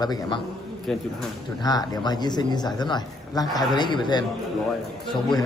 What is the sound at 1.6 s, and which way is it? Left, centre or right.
Speech, centre.